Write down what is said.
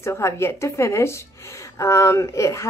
Still have yet to finish. It